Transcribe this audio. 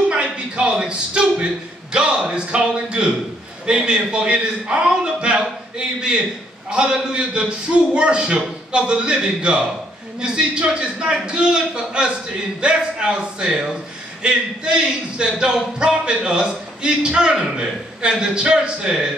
Might be calling stupid, God is calling good. Amen. For it is all about, amen, hallelujah, the true worship of the living God. Amen. You see, church, it's not good for us to invest ourselves in things that don't profit us eternally. And the church said,